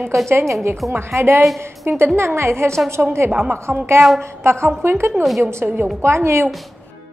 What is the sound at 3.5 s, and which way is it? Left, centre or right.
A woman's voice, right.